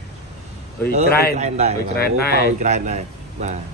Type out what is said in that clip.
អ៊ុយក្រែន ដែរ អ៊ុយក្រែនដែរ អ៊ុយក្រែនដែរបាទ។